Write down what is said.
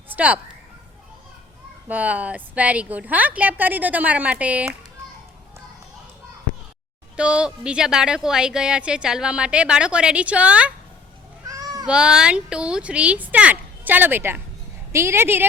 Stop. બસ, very good. હા, clap કરી દો તમારા માટે. તો બીજા બાળકો આવી ગયા છે ચાલવા માટે. બાળકો, રેડી છો? 1, 2, 3, start. ચાલો બેટા, ધીરે ધીરે.